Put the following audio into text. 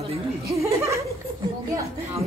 हो गया।